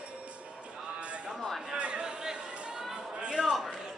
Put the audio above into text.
Come on now. Get over.